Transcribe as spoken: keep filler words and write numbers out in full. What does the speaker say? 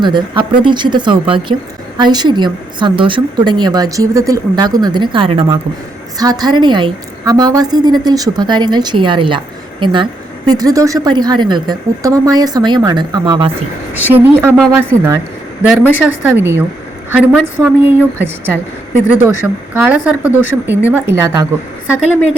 അപ്രതീക്ഷിത സൗഭാഗ്യം, ഐശ്വര്യം, സന്തോഷം തുടങ്ങിയവ ജീവിതത്തിൽ ഉണ്ടാകുന്നതിന് കാരണമാകും. സാധാരണയായി അമാവാസി ദിനത്തിൽ ശുഭകാര്യങ്ങൾ ചെയ്യാറില്ല. എന്നാൽ പിതൃദോഷ പരിഹാരങ്ങൾക്ക് ഉത്തമമായ സമയമാണ് അമാവാസി. ശനി അമാവാസി നാൾ ധർമ്മശാസ്താവിനെയോ ഹനുമാൻ സ്വാമിയെയോ ഭജിച്ചാൽ പിതൃദോഷം, കാളസർപ്പദോഷം എന്നിവ ഇല്ലാതാകും. സകല മേഖല.